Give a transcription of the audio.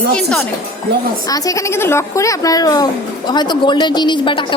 কিন্তু অনেক। আচ্ছা, এখানে কিন্তু লক করে আপনার হয়তো গোল্ডের জিনিস বা টাকা।